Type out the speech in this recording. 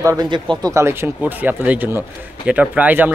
পারবেন যে কত কালেকশন করছি আপনাদের জন্য, যেটার প্রাইস আমরা।